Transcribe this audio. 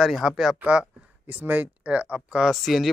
यार यहाँ पे आपका इसमें आपका CNG।